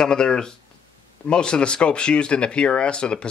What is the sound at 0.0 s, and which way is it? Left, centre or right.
Speech, left.